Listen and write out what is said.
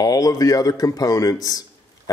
All of the other components